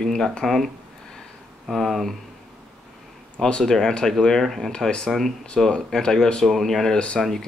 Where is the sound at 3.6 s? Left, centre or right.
Centre.